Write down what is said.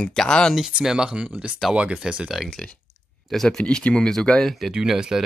Gar nichts mehr machen und ist dauergefesselt eigentlich. Deshalb finde ich die Mumie so geil, der Düner ist leider